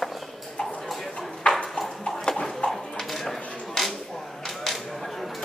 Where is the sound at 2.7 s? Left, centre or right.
Centre.